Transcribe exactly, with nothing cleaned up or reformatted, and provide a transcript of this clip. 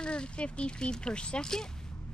fifty feet per second.